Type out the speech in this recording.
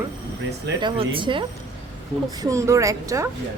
এটা হচ্ছে খুব সুন্দর একটা।